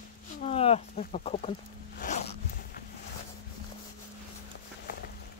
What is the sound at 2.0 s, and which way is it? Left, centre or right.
Zipper, left.